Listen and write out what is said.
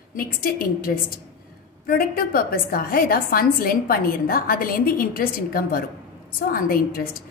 Next interest. Productive பர்பஸ்க்காக ஏதாவது funds lend பண்ணியிருந்தால் அதுலேருந்து இன்ட்ரெஸ்ட் இன்கம் வரும். ஸோ அந்த இன்ட்ரெஸ்ட்.